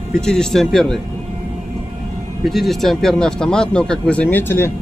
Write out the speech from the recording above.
50-амперный. 50-амперный автомат, но, как вы заметили,